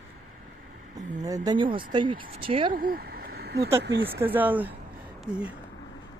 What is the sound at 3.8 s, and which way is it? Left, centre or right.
Speech, right.